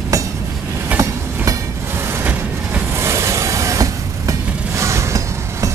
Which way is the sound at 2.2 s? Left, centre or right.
Right.